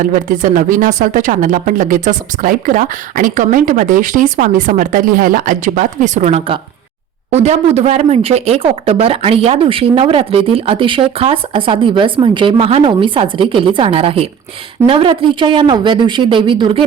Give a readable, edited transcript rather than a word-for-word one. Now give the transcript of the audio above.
चॅनलवरती जर नवीन असाल तर चॅनलला पण लगेच सबस्क्राईब करा आणि कमेंटमध्ये श्री स्वामी समर्थ लिहायला अजिबात विसरू नका. उद्या बुधवार म्हणजे 1 ऑक्टोबर आणि या दिवशी नवरात्रीतील अतिशय खास असा दिवस म्हणजे महानवमी साजरी केली जाणार आहे. नवरात्रीच्या या नवव्या दिवशी देवी दुर्गे.